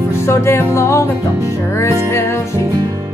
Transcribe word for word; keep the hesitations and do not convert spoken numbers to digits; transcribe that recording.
For so damn long, I thought sure as hell she